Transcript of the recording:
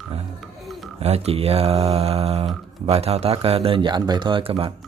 Chỉ vài thao tác đơn giản vậy thôi các bạn.